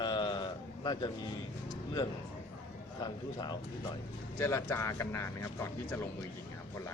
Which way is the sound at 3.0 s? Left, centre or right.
Centre.